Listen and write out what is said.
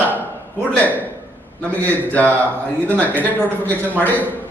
ಕೂಡಲೇ ನಮಗೆ ಇದನ್ನ ಗೆಜೆಟ್ ನೋಟಿಫಿಕೇಶನ್ ಮಾಡಿ.